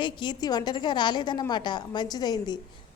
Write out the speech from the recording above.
కీర్తి ఒంటరిగా రాలేదన్నమాట. మంచిదైంది.